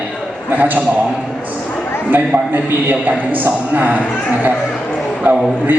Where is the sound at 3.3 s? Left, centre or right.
Right.